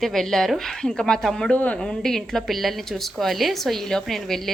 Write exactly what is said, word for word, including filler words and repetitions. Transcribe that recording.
వెళ్ళారు. ఇంకా మా తమ్ముడు ఉండి ఇంట్లో పిల్లల్ని చూసుకోవాలి. సో ఈ లోపు నేను వెళ్ళి.